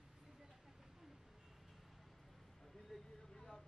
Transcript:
अभी लीजिएगा भैया।